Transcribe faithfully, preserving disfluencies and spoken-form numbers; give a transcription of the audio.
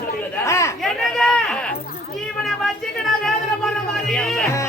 என்னங்க, இவனை வச்சுக்க நான் வேதனை படுற மாதிரி.